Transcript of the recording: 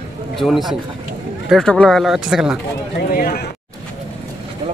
Johnny Singh. Best of luck, अच्छे से खेलना।